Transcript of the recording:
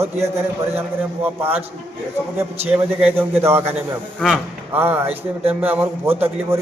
बहुत ये करें, परेशान करें। वो 5 सुबह के 6 बजे गए थे उनके दवाखाने में हम। हाँ, ऐसे टाइम में हमारे को बहुत तकलीफ हो रही।